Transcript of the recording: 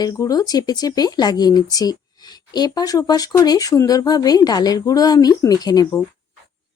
গুঁড়ো চেপে চেপে লাগিয়ে নিচ্ছি। এপাশ ওপাশ করে সুন্দরভাবে ডালের গুঁড়ো আমি মেখে নেব।